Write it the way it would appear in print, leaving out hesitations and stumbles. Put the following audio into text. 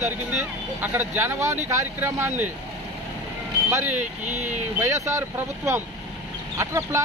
జరిగింది. అక్కడ జనవాణి కార్యక్రమాన్ని మరి ఈ వైఎస్ఆర్ ప్రభుత్వం అటర్.